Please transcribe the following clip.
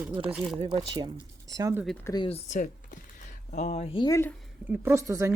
Розігрівачем. Сяду, відкрию це гель і просто за нього.